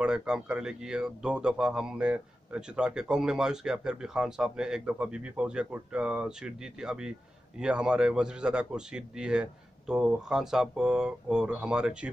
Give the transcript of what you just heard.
बड़ा काम कर लेगी। दो दफ़ा हमने चित्राल के कौम ने मायूस किया, फिर भी खान साहब ने एक दफ़ा बीबी फौजिया को सीट दी थी, अभी ये हमारे वज़ीर ज़दा को सीट दी है। तो खान साहब और हमारे चीफ।